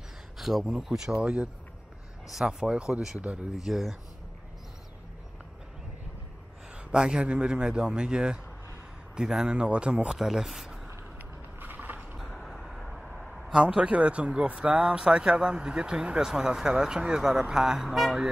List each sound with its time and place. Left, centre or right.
0.4 s speech: centre
1.2 s a man's voice: right
3.6 s speech: centre
6.9 s a man's voice: centre
11.6 s a sound: right
12.2 s a sound: centre
13.6 s a man's voice: centre
17.8 s mantra: centre